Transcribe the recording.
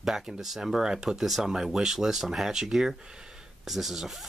Back in December, I put this on my wish list on Hatchet Gear because this is a